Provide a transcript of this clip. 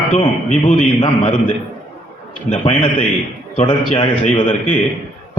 விபூதியும் தான் மருந்து. இந்த பயணத்தை தொடர்ச்சியாக செய்வதற்கு.